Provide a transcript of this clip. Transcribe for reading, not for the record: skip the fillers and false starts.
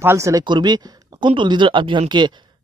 Bhal select kuribi, kuntu leader apni khan ke.